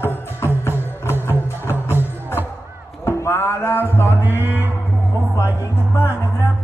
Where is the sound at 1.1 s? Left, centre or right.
Left.